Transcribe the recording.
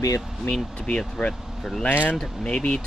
Mean to be a threat for land, maybe.